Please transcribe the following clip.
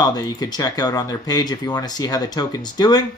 That you could check out on their page if you want to see how the token's doing.